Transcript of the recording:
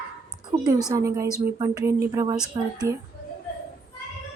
खूप दिवसाने गाईज मी पण ट्रेनने प्रवास करते.